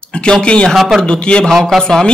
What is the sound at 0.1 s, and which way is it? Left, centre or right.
Speech, left.